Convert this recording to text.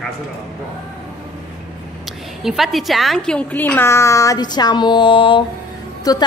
Casa della Madonna. Infatti c'è anche un clima, diciamo, totalmente.